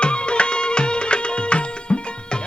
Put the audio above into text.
(no speech)